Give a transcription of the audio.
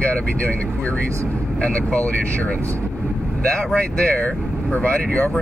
Got to be doing the queries and the quality assurance. That right there, provided you ever